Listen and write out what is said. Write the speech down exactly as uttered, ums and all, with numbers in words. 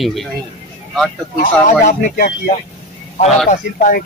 हुई। नहीं, आज तक कोई कार्रवाई आज आपने क्या किया? आज आप तहसील पर आए।